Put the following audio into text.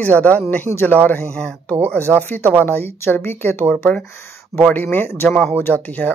ज़्यादा नहीं जला रहे हैं तो इज़ाफ़ी तवानाई चर्बी के तौर पर बॉडी में जमा हो जाती है।